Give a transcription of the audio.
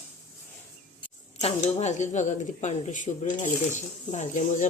तांदूळ भाजलेत बघा, अगदी पांढरे शुभ्र झाले तसे भाजल्यामुळे.